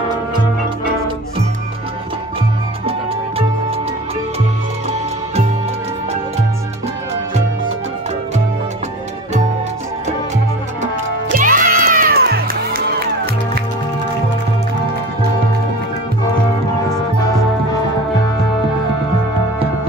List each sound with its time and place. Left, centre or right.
11.2 s music: right